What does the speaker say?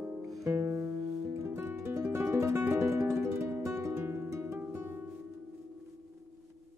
(no speech)